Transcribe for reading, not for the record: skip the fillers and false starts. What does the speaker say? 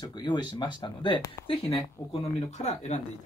色用意しましたので、ぜひね、お好みのカラー選んでいた